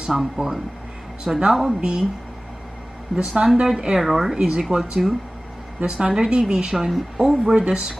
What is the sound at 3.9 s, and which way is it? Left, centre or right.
Speech, centre.